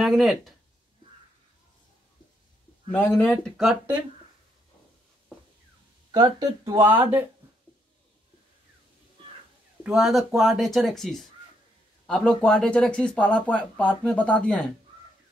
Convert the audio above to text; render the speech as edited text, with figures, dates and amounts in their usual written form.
Magnet cut toward the quadrature axis. आप लोग quadrature axis पहला पार्ट में बता दिए हैं।